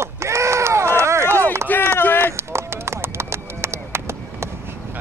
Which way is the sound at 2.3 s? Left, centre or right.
Right.